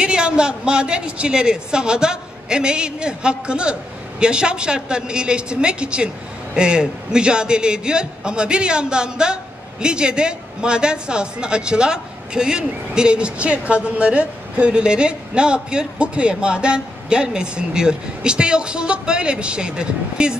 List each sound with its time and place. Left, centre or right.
0.0 s a man's voice: centre